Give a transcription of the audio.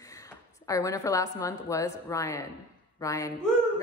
Our winner for last month was Ryan. Ryan.